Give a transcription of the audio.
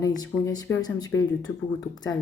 25년 12월 30일 유튜브 구독자.